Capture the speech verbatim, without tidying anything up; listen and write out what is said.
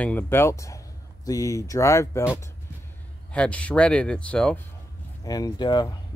The belt, the drive belt, had shredded itself, and uh,